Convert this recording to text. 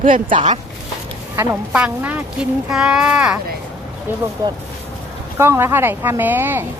พื่อนจ๋า ขนมปังน่ากินค่ะ เดี๋ยวเบิ่งก่อน กล้องแล้วเท่าไหร่คะแม่